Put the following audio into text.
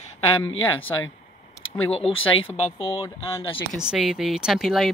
Yeah, so we were all safe above board, and as you can see, the Tempe